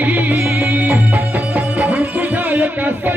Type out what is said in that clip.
तुझ्या एका.